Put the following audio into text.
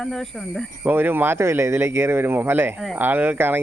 സന്തോഷമുണ്ട്. അപ്പോൾ ഒരു മാറ്റമില്ലേ ഇതിലേക്ക് കയറി വരുമ്പോൾ, അല്ലേ? ആളുകൾക്കാണെങ്കിൽ.